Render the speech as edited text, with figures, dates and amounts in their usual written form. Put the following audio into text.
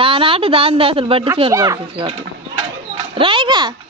దానాట దాని అసలు పట్టించుకోరు రాయిగా.